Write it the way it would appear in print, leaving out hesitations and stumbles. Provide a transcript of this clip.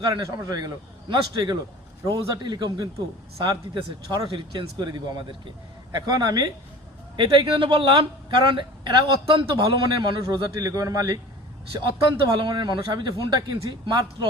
কারণে সমস্যা হয়ে গেল, নষ্ট হয়ে গেল, রোজা টেলিকম কিন্তু ছাড় দিতেছে, সরাসরি চেঞ্জ করে দিব আমাদেরকে। এখন আমি এটাই কেন বললাম, কারণ এরা অত্যন্ত ভালো মনের মানুষ। রোজা টেলিকমের মালিক সে অত্যন্ত ভালো মনের মানুষ। আমি যে ফোনটা কিনছি মাত্র